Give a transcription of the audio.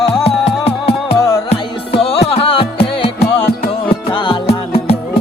রাইসো হাতে কত চালান।